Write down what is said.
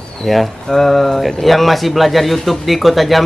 Ya. Yang masih belajar YouTube di Kota Jambi.